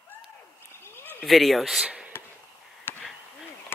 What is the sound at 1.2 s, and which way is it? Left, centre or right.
Speech, centre.